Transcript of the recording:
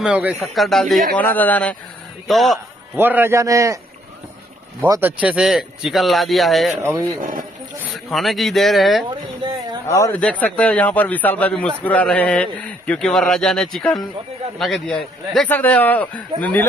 में हो गई, शक्कर डाल दी कोना दादा ने। तो वर राजा ने बहुत अच्छे से चिकन ला दिया है, अभी खाने की देर है। और देख सकते हो यहाँ पर विशाल भाई भी मुस्कुरा रहे हैं क्योंकि वर राजा ने चिकन ला के दिया है। देख सकते हो।